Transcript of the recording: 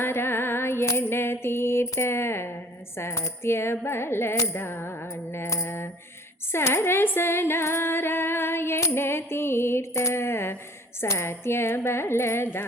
ನಾರಾಯಣ ತೀರ್ಥ ಸತ್ಯಬಲದಾನ, ಸರಸ ನಾರಾಯಣ ತೀರ್ಥ ಸತ್ಯಬಲದಾನ.